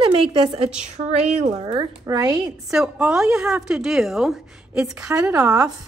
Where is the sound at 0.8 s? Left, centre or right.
Right.